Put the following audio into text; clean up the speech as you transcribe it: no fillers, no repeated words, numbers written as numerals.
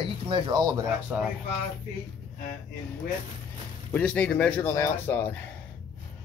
You can measure all of it outside. 25 feet in width. We just need to measure it on the outside.